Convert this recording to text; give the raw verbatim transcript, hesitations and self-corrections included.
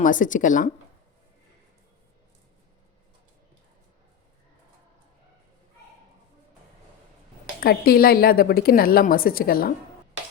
மசிச்சுக்கலாம். கட்டியெலாம் இல்லாதபடிக்கு நல்லா மசிச்சுக்கலாம்.